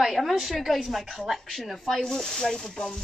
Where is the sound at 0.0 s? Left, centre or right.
Centre.